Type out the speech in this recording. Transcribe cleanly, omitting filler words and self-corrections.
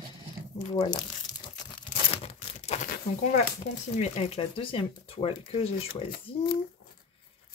Voilà. Donc on va continuer avec la deuxième toile que j'ai choisie.